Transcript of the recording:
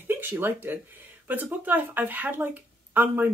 I think she liked it, but it's a book that I've had like on my